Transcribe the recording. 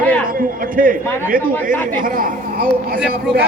નાખું અઠે વેદુ એરી વહરા આવો આશાપુરા.